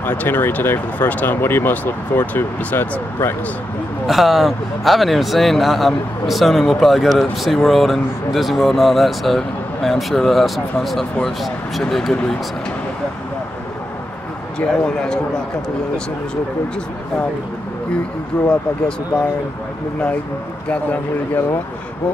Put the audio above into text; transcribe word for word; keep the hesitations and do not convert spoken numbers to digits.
Itinerary today for the first time. What are you most looking forward to besides practice? Um, I haven't even seen. I, I'm assuming we'll probably go to SeaWorld and Disney World and all that. So I mean, I'm sure they'll have some fun stuff for us. Should be a good week. So. Jay, I wanted to ask you about a couple of the other seniors real quick. Just um, you, you grew up, I guess, with Byron McKnight and got down here together. What, what